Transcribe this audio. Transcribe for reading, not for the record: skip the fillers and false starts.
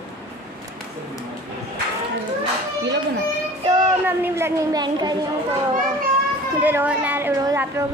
तो मैं अपनी व्लॉगिंग बैन कर रही हूँ। तो मैं रोज़ आप लोग।